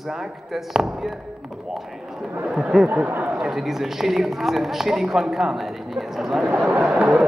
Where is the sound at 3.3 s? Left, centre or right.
Centre.